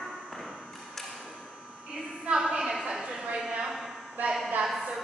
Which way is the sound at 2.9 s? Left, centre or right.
Centre.